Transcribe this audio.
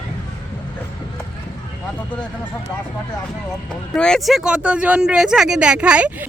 রয়েছে কতজন রয়েছে আগে দেখায়।